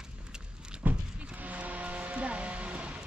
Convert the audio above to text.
Да.